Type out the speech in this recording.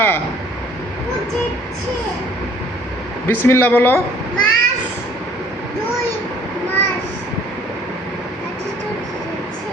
বুঝেছি। বিসমিল্লাহ বলো। মাস 2 মাস।